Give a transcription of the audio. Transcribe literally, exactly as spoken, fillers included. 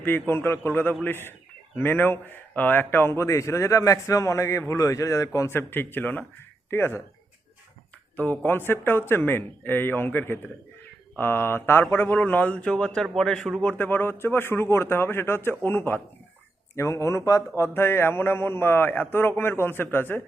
কোন কলকাতা পুলিশ মেনেও একটা অঙ্ক দিয়েছিল, যেটা ম্যাক্সিমাম অনেকে ভুল হয়েছিল, যাদের কনসেপ্ট ঠিক ছিল না, ঠিক আছে। তো কনসেপ্টটা হচ্ছে মেন এই অঙ্কের ক্ষেত্রে। তারপরে বলো নল চৌবাচ্চার পরে শুরু করতে পারো হচ্ছে বা শুরু করতে হবে সেটা হচ্ছে অনুপাত। এবং অনুপাত অধ্যায়ে এমন এমন বা এত রকমের কনসেপ্ট আছে।